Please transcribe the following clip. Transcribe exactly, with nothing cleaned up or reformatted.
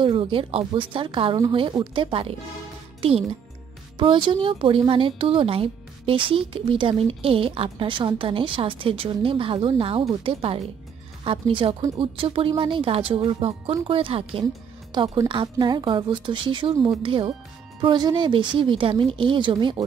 রোগের অবস্থার কারণ হয়ে উঠতে পারে। তিন, প্রয়োজনীয় পরিমাণের তুলনায় বেশি ভিটামিন এ আপনার সন্তানের স্বাস্থ্যের জন্য ভালো নাও হতে পারে। আপনি যখন উচ্চ পরিমাণে গাজর ভক্ষণ করে থাকেন, তখন আপনার গর্ভস্থ শিশুর মধ্যেও প্রয়োজনের বেশি ভিটামিন এ জমে।